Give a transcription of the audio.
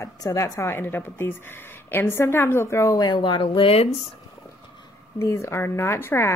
So that's how I ended up with these. And sometimes I'll throw away a lot of lids. These are not trash.